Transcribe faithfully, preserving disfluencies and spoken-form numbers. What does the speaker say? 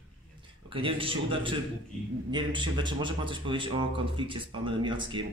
Okej, nie wiem, czy się uda, czy nie wiem, czy się uda, czy może pan coś powiedzieć o konflikcie z panem Jackiem.